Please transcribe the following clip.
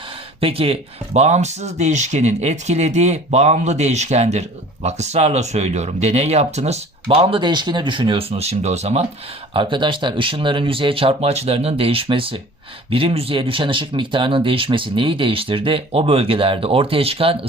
Peki bağımsız değişkenin etkilediği bağımlı değişkendir. Bak ısrarla söylüyorum. Deney yaptınız. Bağımlı değişkeni düşünüyorsunuz şimdi o zaman. Arkadaşlar, ışınların yüzeye çarpma açılarının değişmesi, birim yüzeye düşen ışık miktarının değişmesi neyi değiştirdi? O bölgelerde ortaya çıkan